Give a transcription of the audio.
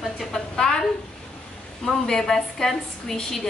Cepet-cepetan membebaskan squishy.